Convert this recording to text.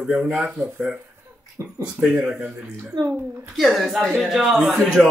Abbiamo un attimo per spegnere la candelina. No. Chi la deve spegnere? Il più giovane.